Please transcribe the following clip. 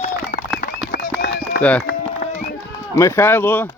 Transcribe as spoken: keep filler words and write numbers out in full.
Так. Михайло.